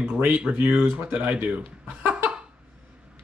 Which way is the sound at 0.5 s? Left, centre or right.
Right.